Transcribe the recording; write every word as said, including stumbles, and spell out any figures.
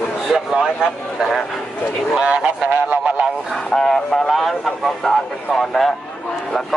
เรียบร้อยครับนะฮะ มาครับนะฮะเรามาล้างเอ่อมาล้างทำความสะอาดกันก่อนนะฮะแล้วก็